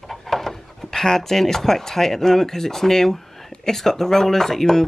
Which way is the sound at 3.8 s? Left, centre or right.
Centre.